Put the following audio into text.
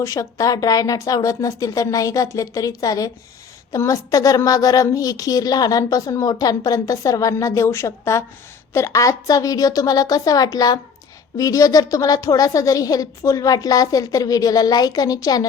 शकता. Dry nuts आवडत नसतील तर नाही घातले तरी चालेल. तर मस्त गरमागरम ही खीर लहानांपासून मोठ्यांपर्यंत सर्वांना देऊ शकता. तर आजचा व्हिडिओ तुम्हाला कसा वाटला? व्हिडिओ जर तुम्हाला थोडासा जरी हेल्पफुल वाटला असेल तर व्हिडिओला लाईक आणि चॅनल.